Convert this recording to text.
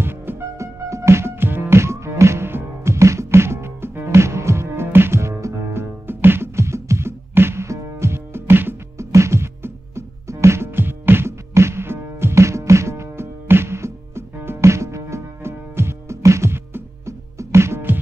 (no speech)